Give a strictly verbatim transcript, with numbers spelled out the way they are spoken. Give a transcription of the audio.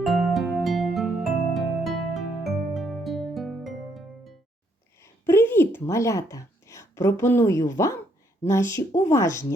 Привіт, малята! Пропоную вам, наші уважні.